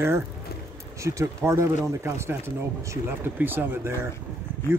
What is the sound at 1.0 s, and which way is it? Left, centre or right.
Speech, right.